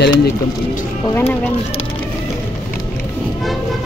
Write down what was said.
Challenge complete. Gana, gana.